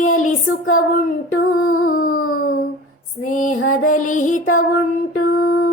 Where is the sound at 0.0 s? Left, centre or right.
Left.